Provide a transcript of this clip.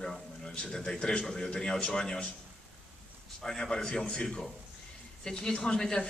En el 73, cuando yo tenía 8 años, España parecía un circo. C'est une étrange métaphore.